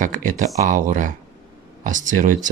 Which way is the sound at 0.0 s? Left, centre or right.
Right.